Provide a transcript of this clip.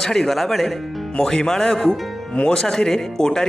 ଛାଡ଼ି ଗଲାବେଳେ ମୋ ହିମାଳୟକୁ ମୋ ସାଥିରେ ଓଟାରି।